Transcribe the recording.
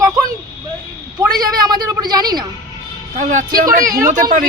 কখন পড়ে যাবে আমাদের উপরে জানি না। কাল রাত্রে আমরা কি করে এরকম ঘুমোতে পারি।